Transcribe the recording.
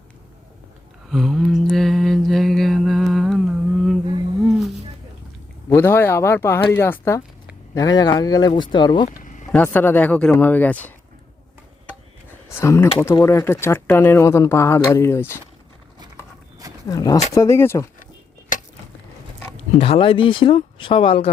বোধহয় আবার পাহাড়ি রাস্তা, দেখা যাক আগে গেলে বুঝতে পারবো। রাস্তাটা দেখো কীরকমভাবে গেছে, সামনে কত বড় একটা চাট্টানের মতন পাহাড় দাঁড়িয়ে রয়েছে। রাস্তা দেখেছো, ঢালাই দিয়েছিল সব আলগা।